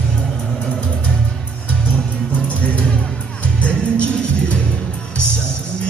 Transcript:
看无体，电去。